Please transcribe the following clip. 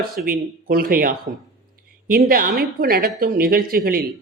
கொள்கையாகும். இந்த அமைப்பு நடத்தும் நிகழ்ச்சிகளில்.